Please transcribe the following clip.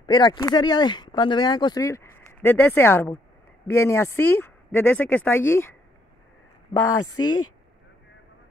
Pero aquí sería de cuando vengan a construir desde ese árbol. Viene así, desde ese que está allí, va así.